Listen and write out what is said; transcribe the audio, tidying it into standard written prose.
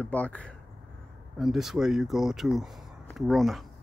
The back, and this way you go to Rønne.